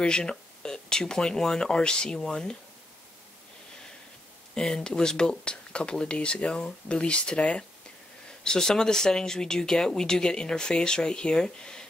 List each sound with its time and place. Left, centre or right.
0.0 s speech: centre
4.6 s speech: centre